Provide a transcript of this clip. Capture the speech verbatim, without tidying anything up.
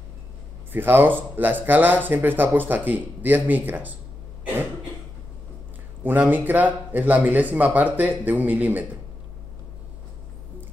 Fijaos, la escala siempre está puesta aquí, diez micras, ¿eh? Una micra es la milésima parte de un milímetro.